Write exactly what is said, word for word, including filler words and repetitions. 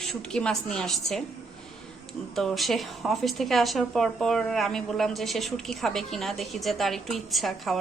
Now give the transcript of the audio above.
শুটকি মাছ নিয়ে আসছে। তো সে অফিস থেকে আসার পর পর আমি বললাম যে সে শুটকি খাবে কিনা, দেখি যে তার একটু ইচ্ছা খাওয়ার।